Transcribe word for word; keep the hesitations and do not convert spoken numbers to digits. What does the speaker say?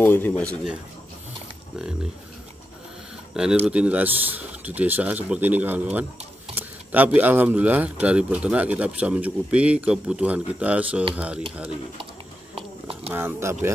Ini maksudnya. Nah ini. Nah ini rutinitas di desa seperti ini kawan-kawan. Tapi alhamdulillah dari beternak kita bisa mencukupi kebutuhan kita sehari-hari. Nah, mantap ya.